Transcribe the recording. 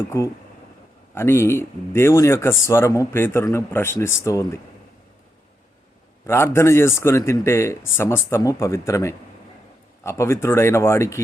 అని దేవుని యొక్క స్వరము పేతురును ప్రశ్నిస్తూ ఉంది. ప్రార్థన చేసుకొని తింటే సమస్తము పవిత్రమే. అపవిత్రుడైన వాడికి.